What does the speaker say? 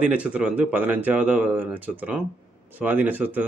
நட்சத்திரம் வந்து 15வது நட்சத்திரம். சுவாதி நட்சத்திரம்.